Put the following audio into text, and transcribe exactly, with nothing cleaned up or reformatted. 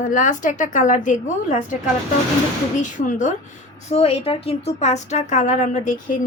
Last একটা colour দেখবো, লাস্টের কালারটাও কিন্তু খুবই সুন্দর। সো এটার কিন্তু পাঁচটা কালার আমরা দেখে।